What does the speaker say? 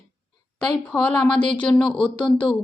তাই ফল আমাদের জন্য অত্যন্ত।